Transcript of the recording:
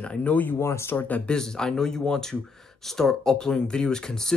I know you want to start that business. I know you want to start uploading videos consistently.